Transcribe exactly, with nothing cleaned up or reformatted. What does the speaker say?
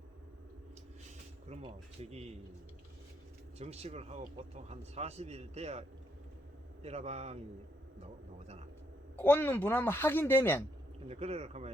그러면 저기 정식을 하고 보통 한 사십 일 돼야 일화방이 나오, 나오잖아. 꽃눈 분화만 확인되면. 근데 그래 하면.